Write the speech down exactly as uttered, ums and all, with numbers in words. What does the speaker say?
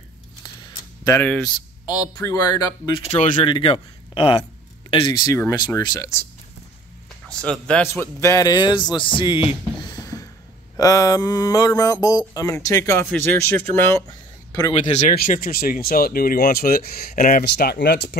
That is all pre-wired up. Boost controller's ready to go. Uh, as you can see, we're missing rear sets. So that's what that is. Let's see. Uh, motor mount bolt. I'm gonna take off his air shifter mount, put it with his air shifter so he can sell it, do what he wants with it. And I have a stock nut to put